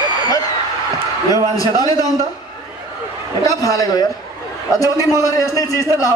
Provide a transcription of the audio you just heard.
यो मान्छे त अलि त अन्त कहाँ फालेको यार? ज्योति मगर यस्तै चिज त।